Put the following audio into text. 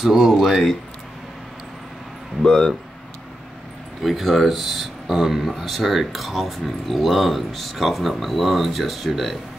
It's a little late, but because I started coughing up my lungs yesterday.